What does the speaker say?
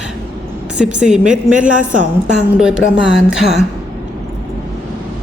14 เม็ดเม็ดละ 2 ตังโดยประมาณค่ะ